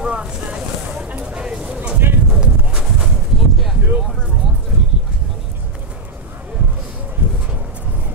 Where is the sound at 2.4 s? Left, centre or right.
Centre.